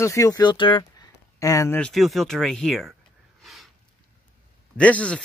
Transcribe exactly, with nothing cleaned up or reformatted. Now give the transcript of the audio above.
This is a fuel filter, and there's fuel filter right here. This is a